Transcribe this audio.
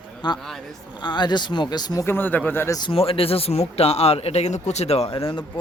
হ্যাঁ, এটা স্মোকের মধ্যে দেখো, এটা স্মোকটা, আর এটা কিন্তু কুচি দেওয়া, এটা কিন্তু।